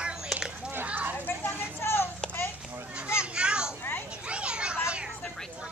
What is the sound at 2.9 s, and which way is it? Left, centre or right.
Children playing, right.